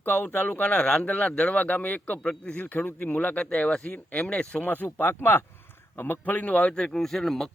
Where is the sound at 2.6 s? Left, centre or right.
Left.